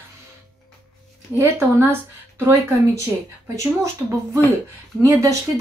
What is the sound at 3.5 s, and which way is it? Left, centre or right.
A woman's voice, right.